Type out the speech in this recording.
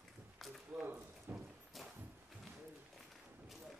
It's closed.